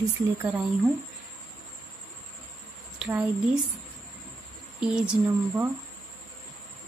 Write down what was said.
This लेकर आई हूँ। Try this page number.